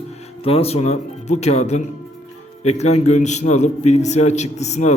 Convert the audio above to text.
Daha sonra bu kağıdın ekran görüntüsünü alıp bilgisayar çıktısını